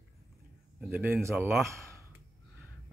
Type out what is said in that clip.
Nah, jadi insya Allah.